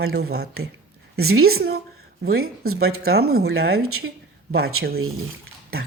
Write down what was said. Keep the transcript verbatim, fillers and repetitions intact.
Малювати. Звісно, ви з батьками, гуляючи, бачили її. Так.